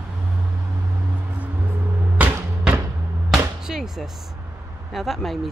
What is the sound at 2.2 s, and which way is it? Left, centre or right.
Music, right.